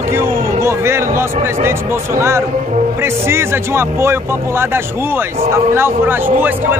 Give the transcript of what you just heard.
Que o governo do nosso presidente Bolsonaro precisa de um apoio popular das ruas. Afinal, foram as ruas que o